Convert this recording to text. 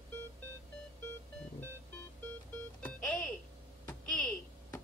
A D.